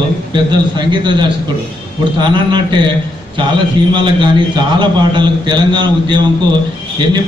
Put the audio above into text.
పెద్దలు సంగీత దర్శకుడు. ఇప్పుడు తానన్నట్టే చాలా సినిమాలకు కానీ చాలా పాటలకు తెలంగాణ ఉద్యమంకు ఎన్ని.